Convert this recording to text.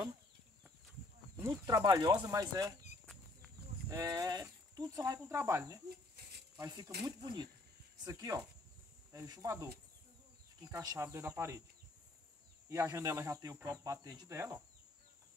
Muito trabalhosa, mas tudo só vai com trabalho, né? Mas fica muito bonito. Isso aqui, ó, é o enxugador. Fica encaixado dentro da parede. E a janela já tem o próprio batente dela, ó.